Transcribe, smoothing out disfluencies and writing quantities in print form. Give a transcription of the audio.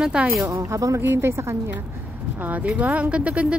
Na tayo, oh, habang naghihintay sa kanya. Ah, 'di ba? Ang ganda-ganda.